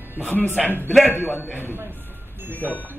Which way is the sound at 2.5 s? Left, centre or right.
Right.